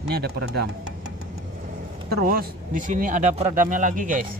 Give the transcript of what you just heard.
Ini ada peredam. Terus di sini ada peredamnya lagi guys.